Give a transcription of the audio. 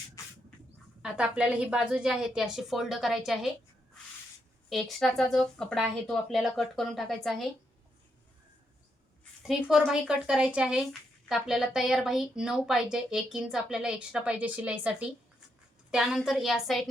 आता आपल्याला ही बाजू जी आहे ती अशी फोल्ड करायची आहे. एक्स्ट्राचा जो कपडा आहे तो आपल्याला कट करून टाकायचा आहे. 3/4 बाही कट करायची आहे, तर आपल्याला तयार बाही 9 पाहिजे, 1 इंच आपल्याला एक्स्ट्रा पाहिजे शिलाईसाठी. त्यानंतर या साईड.